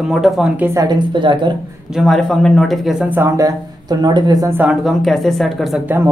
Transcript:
तो मोटो फ़ोन की सेटिंग्स पे जाकर जो हमारे फ़ोन में नोटिफिकेशन साउंड है, तो नोटिफिकेशन साउंड को हम कैसे सेट कर सकते हैं।